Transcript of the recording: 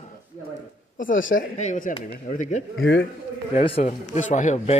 What's up, Shaq? Hey, what's happening, man? Everything good? Good. Yeah, this right here, bad.